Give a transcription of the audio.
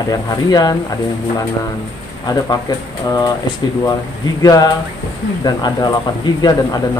Ada yang harian, ada yang bulanan, ada paket SP 2 giga, dan ada 8 giga, dan ada